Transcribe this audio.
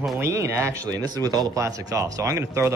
Clean, actually, and this is with all the plastics off. So I'm gonna throw